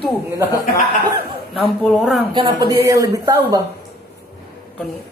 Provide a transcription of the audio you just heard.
Nampol orang. Kenapa dia yang lebih tahu, Bang? Kan.